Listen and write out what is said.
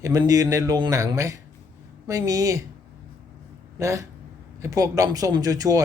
เห็นมันยืนในโรงหนังไหม ไม่มี นะไอ้พวกด้อมส้มชั่วๆ